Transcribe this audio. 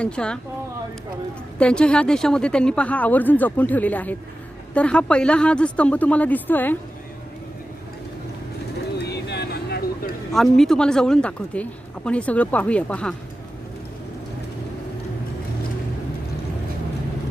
त्यांच्या त्यांच्या ह्या देशामध्ये त्यांनी पहा आवर्जून जपून ठेवलेले आहेत. तर हा पहिला हा जो स्तंभ तुम्हाला दिसतोय, मी तुम्हाला जवळून दाखवते. आपण हे सगळं पाहूया. पहा.